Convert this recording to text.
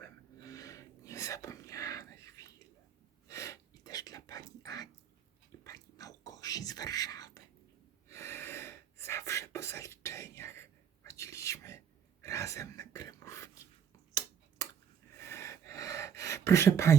Niezapomniane chwile. I też dla pani Ani i pani Małgosi z Warszawy. Zawsze po zaliczeniach chodziliśmy razem na kremówki. Proszę.